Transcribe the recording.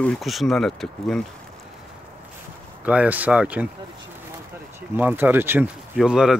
Uykusundan ettik bugün. Gayet sakin. Mantar için yollara.